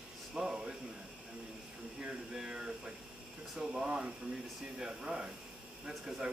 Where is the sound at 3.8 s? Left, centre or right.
Right.